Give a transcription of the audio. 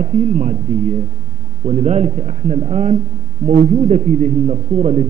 المادية. ولذلك إحنا الآن موجودة في ذهننا الصورة.